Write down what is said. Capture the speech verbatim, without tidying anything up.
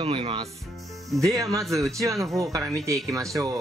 思います。ではまずうちわの方から見ていきましょう。